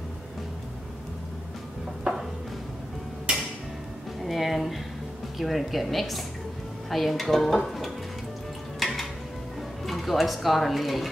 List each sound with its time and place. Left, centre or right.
4.2 s a sound: centre
5.4 s dishes: centre
8.7 s music: centre
9.8 s speech: centre